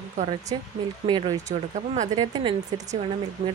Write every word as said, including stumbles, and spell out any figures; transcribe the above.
കുറച്ച് milk made ഒഴിച്ചു കൊടുക്കുക. അപ്പം മധുരത്തിനനുസരിച്ച് വേണം മിൽക്ക് മെയ്ഡ്.